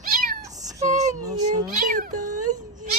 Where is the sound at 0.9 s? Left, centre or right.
Right.